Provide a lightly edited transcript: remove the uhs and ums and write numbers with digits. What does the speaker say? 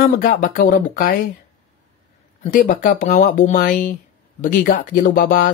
Mega baka orang bukai, enti baka pengawa bumai, begiga ke jelu babas.